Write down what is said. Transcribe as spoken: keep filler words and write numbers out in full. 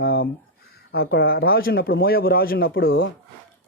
అక్కడ రాజు ఉన్నప్పుడు, మోయాబు రాజు ఉన్నప్పుడు.